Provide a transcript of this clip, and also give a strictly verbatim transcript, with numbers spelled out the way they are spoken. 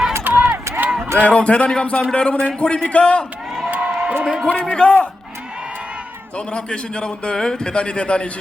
네, 여러분 대단히 감사합니다. 여러분 앵콜입니까? 여러분 앵콜입니까? 자, 오늘 함께 해주신 여러분들 대단히 대단히.